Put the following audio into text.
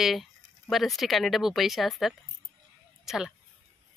बऱ्याच ठिकाणी डबू पैसे असतात. चला.